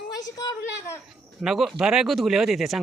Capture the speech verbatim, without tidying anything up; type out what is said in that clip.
नको, बरं गुदगुले होते ते चांगले.